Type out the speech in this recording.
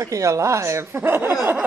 Looking alive.